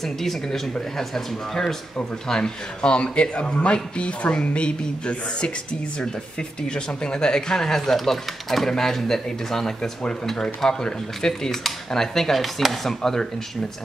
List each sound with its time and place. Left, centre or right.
0.0 s speech: centre
12.4 s speech: centre